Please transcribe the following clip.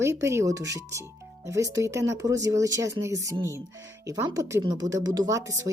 Період у житті. Ви стоїте на порозі величезних змін, і вам потрібно буде будувати своє.